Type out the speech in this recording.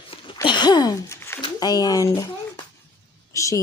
And she